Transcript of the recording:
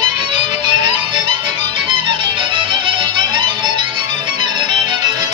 (no speech)